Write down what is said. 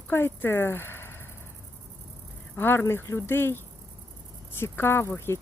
Шукайте гарних людей, цікавих, які